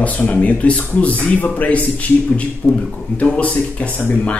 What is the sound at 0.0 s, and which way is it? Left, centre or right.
Speech, left.